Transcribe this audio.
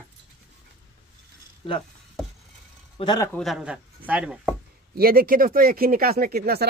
लो उधर रखो, उधर उधर साइड में। ये देखिए दोस्तों एक ही निकास में कितना सारा।